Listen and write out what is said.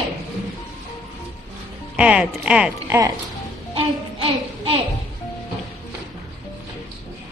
Add, add, add. Add, add, add.